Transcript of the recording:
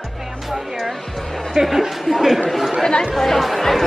Fam's all here. It's a nice place.